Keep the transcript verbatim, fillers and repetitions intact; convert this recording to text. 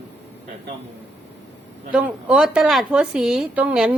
แปดเก้าโมง ตรงโอ้ตลาดโพสีตรงแหนม